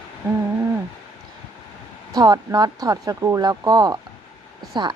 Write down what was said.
ถอดน็อตถอดสกรูแล้วก็ สะ